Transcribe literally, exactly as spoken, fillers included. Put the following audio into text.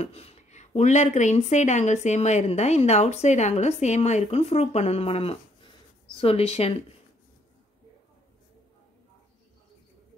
உள்ளே இருக்கிற inside angle சேமாக இருந்தால் இந்த அவுட் சைடு ஆங்கிளும் சேமாக இருக்குன்னு ப்ரூவ் பண்ணணுமா நம்ம. சொல்யூஷன்.